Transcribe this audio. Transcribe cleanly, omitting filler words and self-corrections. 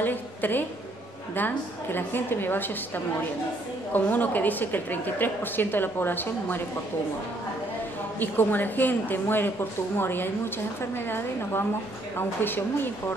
Tres dan que la gente en mi barrio se está muriendo, como uno que dice que el 33% de la población muere por tumor. Y como la gente muere por tumor y hay muchas enfermedades, nos vamos a un juicio muy importante.